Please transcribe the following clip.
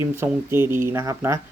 พิมพ์ทรงเจดีย์นะครับนะ